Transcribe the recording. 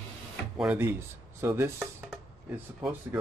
One of these. So this is supposed to go